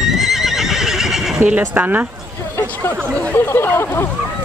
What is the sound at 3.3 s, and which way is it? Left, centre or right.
Speech, left.